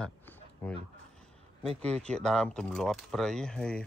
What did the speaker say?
នេះគឺជាដើមទម្លាប់ព្រៃហើយ។